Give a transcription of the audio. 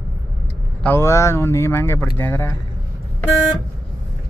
ताऊ, नू नहीं महंगे पड़ जाए जरा।